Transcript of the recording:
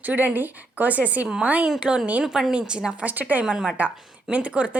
చూడండి, కోసేసి మా ఇంట్లో నేను పండించిన ఫస్ట్ టైం అనమాట మెంతికూరతో.